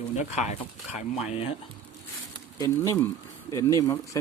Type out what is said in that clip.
ดูเนื้อข่ายครับข่ายใหม่ฮะ เอ็นนิ่มเอ็นนิ่มครับ